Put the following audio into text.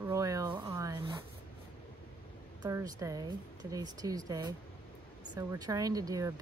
Royal on Thursday. Today's Tuesday. So we're trying to do a